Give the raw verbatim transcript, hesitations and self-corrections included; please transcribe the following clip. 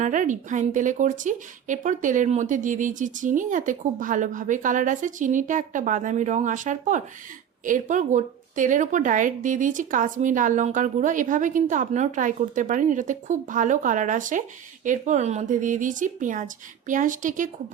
Refine তেলে করছি। এরপর তেলের মধ্যে দিয়ে দিয়েছি চিনি, যাতে খুব ভালোভাবে কালার আসে। চিনিটা একটা বাদামি রং আসার পর এরপর তেলের ওপর ডাইরেক্ট দিয়ে দিয়েছি কাশ্মীর লাল লঙ্কার গুঁড়ো। এভাবে কিন্তু আপনারাও ট্রাই করতে পারেন, এটাতে খুব ভালো কালার আসে। এরপর ওর মধ্যে দিয়ে দিয়েছি পেঁয়াজ। পেঁয়াজটিকে খুব